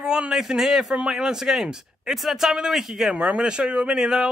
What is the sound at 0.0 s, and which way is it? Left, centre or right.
A man's voice, centre.